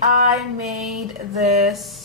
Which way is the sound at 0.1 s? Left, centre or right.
Right.